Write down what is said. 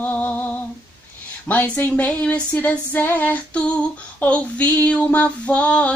Mas em meio a esse deserto ouvi uma voz.